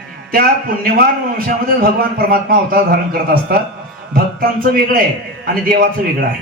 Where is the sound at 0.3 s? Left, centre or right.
Right.